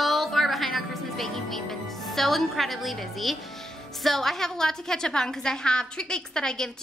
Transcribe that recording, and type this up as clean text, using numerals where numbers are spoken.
Far behind on Christmas baking. We've been so incredibly busy. So I have a lot to catch up on because I have treat bakes that I give